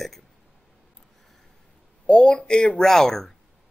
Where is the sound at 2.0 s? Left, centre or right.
Left; by 3.3 s centre.